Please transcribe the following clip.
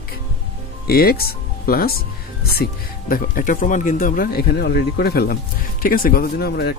X plus C. দেখো, একটা প্রমাণ কিন্তু আমরা এখানে অলরেডি করে ফেললাম, ঠিক আছে? গতদিনও আমরা।